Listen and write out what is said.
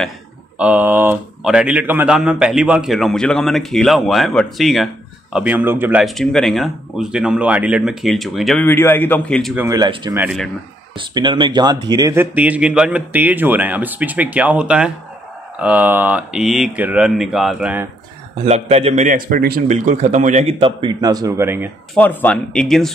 और एडिलेड का मैदान मैं पहली बार खेल रहा हूँ, मुझे लगा मैंने खेला हुआ है, बट ठीक है। अभी हम लोग जब लाइव स्ट्रीम करेंगे ना उस दिन हम लोग एडिलेड में खेल चुके हैं, जब भी वीडियो आएगी तो हम खेल चुके होंगे लाइव स्ट्रीम में एडिलेड में। स्पिनर में जहाँ धीरे थे, तेज गेंदबाज में तेज हो रहे हैं। अब इस पिच पे क्या होता है, एक रन निकाल रहे हैं। लगता है जब मेरी एक्सपेक्टेशन बिल्कुल खत्म हो जाएगी तब पीटना शुरू करेंगे। फॉर फन एक गेंद।